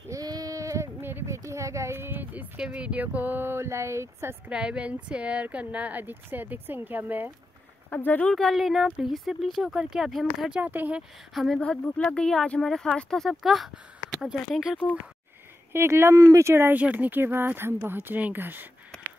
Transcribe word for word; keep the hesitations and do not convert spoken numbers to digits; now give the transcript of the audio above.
ये मेरी बेटी है गाइस, इसके वीडियो को like, subscribe and share करना अधिक से अधिक संख्या में। अब ज़रूर कर लेना प्लीज़ से प्लीज़ हो करके। अभी हम घर जाते हैं, हमें बहुत भूख लग गई है, आज हमारा फास्ट था सबका। अब जाते हैं घर को। एक लंबी चढ़ाई चढ़ने के बाद हम पहुंच रहे हैं घर।